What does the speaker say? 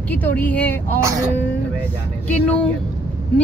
की तोड़ी है और किन्नू।